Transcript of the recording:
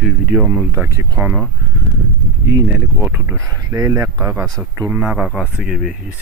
Videomuzdaki konu iğnelik otudur. Leylek gagası, turna gagası gibi.